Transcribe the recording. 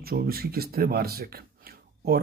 24 की किस्त है वार्षिक। और।